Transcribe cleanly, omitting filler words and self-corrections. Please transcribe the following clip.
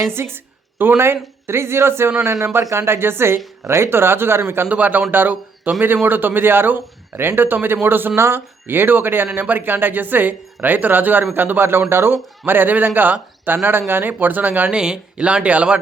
96293079 number contact చేస్తే రైతు రాజు గారు మీకు అందుబాటులో ఉంటారు. 9396293071 అనే నెంబర్కి కాంటాక్ట్ చేస్తే రైతు రాజు గారు మీకు అందుబాటులో ఉంటారు. మరి అదేవిధంగా తన్నడం కానీ పొడచడం కానీ ఇలాంటి అలవాటు.